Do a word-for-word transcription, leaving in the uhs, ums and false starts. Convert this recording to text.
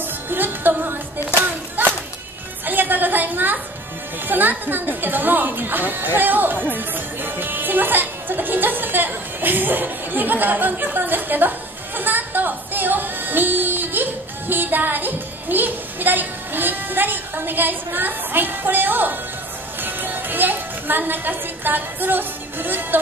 くるっと回してタンタン。ありがとうございます。その後なんですけども、あ、これをすいません、ちょっと緊張してて言うことが飛んじゃったんですけど、その後手を右左右左右左とお願いします。はい、これを上真ん中下クロスぐるっと。